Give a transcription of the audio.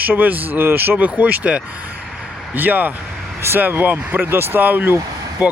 Що ви хочете, я все вам предоставлю.